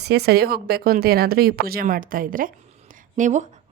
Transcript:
ಸರಿ ಹೋಗಬೇಕು ಅಂತ ಏನಾದರೂ ಈ ಪೂಜೆ ಮಾಡ್ತಾಯಿದ್ರೆ ನೀವು.